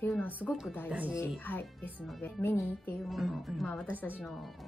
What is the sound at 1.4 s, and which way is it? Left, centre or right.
Speech, left.